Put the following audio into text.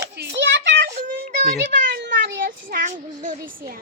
সিয়াত আঙ্গুল দড়ি বান মারিয়াছে, আঙ্গুল দড়ি।